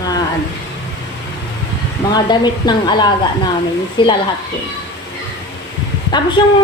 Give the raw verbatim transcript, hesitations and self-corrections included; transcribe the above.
Ano, mga damit ng alaga namin. Sila lahat yun. Tapos yung